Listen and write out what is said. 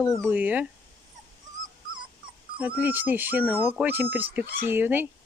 Голубые. Отличный щенок, очень перспективный.